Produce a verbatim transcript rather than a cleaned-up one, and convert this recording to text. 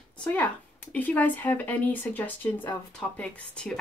So yeah, if you guys have any suggestions of topics to